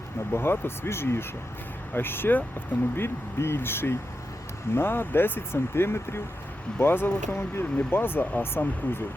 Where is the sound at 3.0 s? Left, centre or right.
Left.